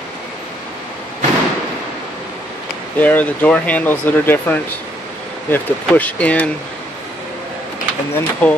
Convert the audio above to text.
There are the door handles that are different. You have to push in and then pull.